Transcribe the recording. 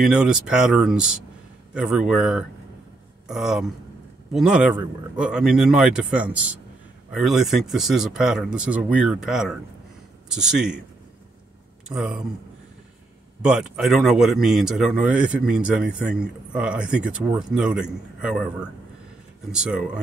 You notice patterns everywhere. Well, not everywhere. I mean, in my defense, I really think this is a pattern. This is a weird pattern to see. But I don't know what it means. I don't know if it means anything. I think it's worth noting, however. And so